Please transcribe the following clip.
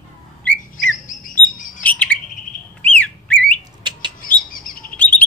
(no speech)